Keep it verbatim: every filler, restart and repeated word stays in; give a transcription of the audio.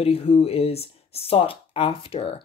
Who is sought after.